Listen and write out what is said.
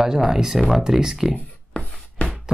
De lá, isso é igual a 3Q.